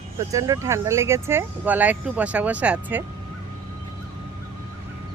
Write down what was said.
প্রচণ্ড ঠান্ডা লেগেছে, গলা একটু বসা বসা আছে।